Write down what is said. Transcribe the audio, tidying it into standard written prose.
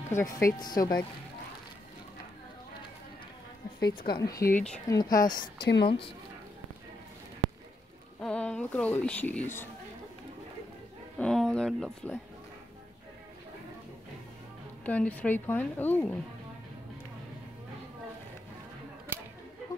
Because her feet's so big. Her feet's gotten huge in the past 2 months. Oh, look at all these shoes. Oh, they're lovely. Down to £3. Oh.